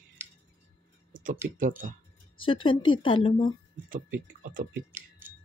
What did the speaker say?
Autopick data. So 20 talo mo. Autopick, autopick.